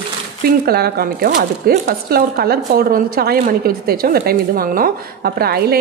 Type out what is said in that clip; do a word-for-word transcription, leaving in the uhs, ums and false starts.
Pink கலராக காமிக்கும். அதுக்கு ஃபஸ்ட்டில் ஒரு கலர் பவுடர் வந்து சாயம் மணிக்கு வச்சு தேய்ச்சோம். இந்த டைம் இது வாங்கினோம். அப்புறம் ஐலை.